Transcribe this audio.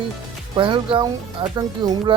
પહેલગાંવ આતંકી હુમલા.